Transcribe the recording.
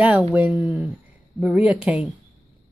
Down when Beriah came.